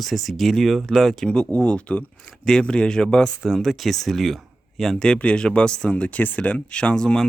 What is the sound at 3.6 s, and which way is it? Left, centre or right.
Speech, centre.